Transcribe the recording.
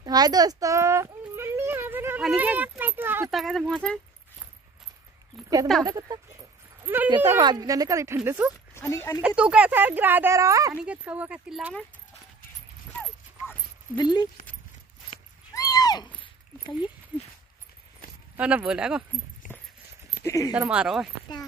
हाय दोस्तों। कुत्ता कैसे भौंसे? कैसे भौंसे कुत्ता? ये तो आवाज भी नहीं निकली ठंडे सु। अनिकेत तू कैसे गिरा दे रहा है? अनिकेत कौवा कैसे चिल्ला में? बिल्ली सही है ना बोला को शर्मा रहा है।